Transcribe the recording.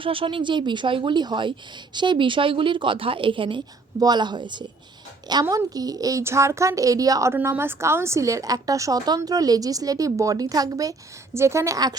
প্রশাসনিক যেই বিষয়গুলি হয়, সেই বিষয়গুলির কথা এখানে বলা হয়েছে। এমনকি এই ঝাড়খণ্ড এরিয়া অটোনমাস কাউন্সিলের একটা স্বতন্ত্র লেজিসলেটিভ বডি থাকবে, যেখানে।